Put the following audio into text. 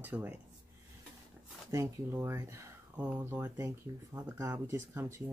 To it. Thank you, Lord. Oh, Lord, thank you, Father God. We just come to you.